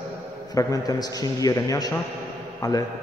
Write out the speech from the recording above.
Fragmentem z Księgi Jeremiasza, ale